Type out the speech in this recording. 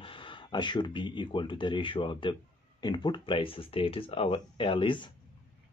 should be equal to the ratio of the input prices. That is, our L is.